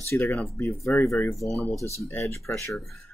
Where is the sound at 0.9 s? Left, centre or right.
Left.